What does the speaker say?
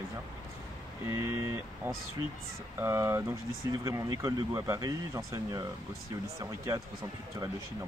Et ensuite, donc j'ai décidé d'ouvrir mon école de Go à Paris. J'enseigne aussi au lycée Henri IV, au Centre culturel de Chine en